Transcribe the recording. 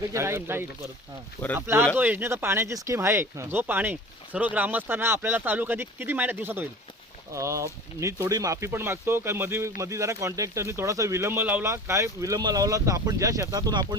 आपला हा परत बोला. जो योजनेचा पाण्याची स्कीम आहे, जो पाणी सर्व ग्रामस्थांना आपल्याला चालू कधी, किती महिन्या दिवसात होईल? मी थोडी माफी पण मागतो, काय मध्ये मध्ये जरा कॉन्ट्रॅक्टरनी थोडासा विलंब लावला. काय विलंब लावला तर आपण ज्या शेतातून आपण